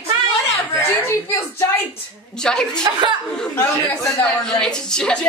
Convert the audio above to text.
Whatever. Gigi feels gypped. Gypped? I don't think I said that word right. It's gypped.